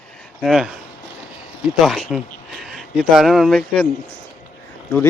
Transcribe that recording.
เออ อีตอนนั้นมันไม่ขึ้น ดูดิ